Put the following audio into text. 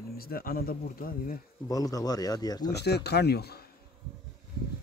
Elimizde ana da burada yine. Balı da var ya diğer tarafta. Bu işte karniyol.